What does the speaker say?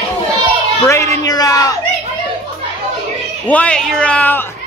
Braden, you're out. Wyatt, you're out.